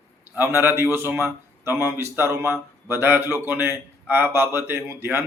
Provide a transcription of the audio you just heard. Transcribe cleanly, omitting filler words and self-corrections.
આવનારા દિવસોમાં તમામ વિસ્તારોમાં બધા જ લોકોને આ બાબતે હું ધ્યાન